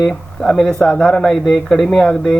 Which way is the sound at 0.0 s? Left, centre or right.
Centre.